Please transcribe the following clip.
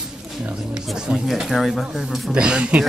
Yeah, I think We can get Gary back over from Valencia.